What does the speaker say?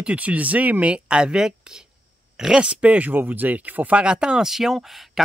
Utilisé, mais avec respect, je vais vous dire qu'il faut faire attention quand